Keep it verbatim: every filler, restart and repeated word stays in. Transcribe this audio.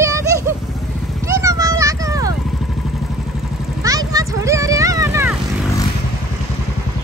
किन बाउलाको बाइकमा छोडी अरे हो।